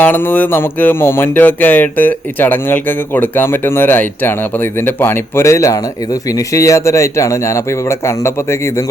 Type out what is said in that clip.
കാണുന്നത് നമുക്ക് മൊമെന്റോ ഒക്കെ ആയിട്ട് ഈ ചടങ്ങുകൾക്കൊക്കെ കൊടുക്കാൻ പറ്റുന്ന ഒരു ഐറ്റാണ്. അപ്പോൾ ഇതിന്റെ പണിപ്പുരയിലാണ്, ഇത് ഫിനിഷ് ചെയ്യാത്തൊരു ഐറ്റാണ്. ഞാനപ്പോൾ ഇവിടെ കണ്ടപ്പോഴത്തേക്ക് ഇതും.